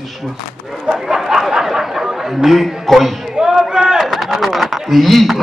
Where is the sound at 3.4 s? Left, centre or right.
Centre.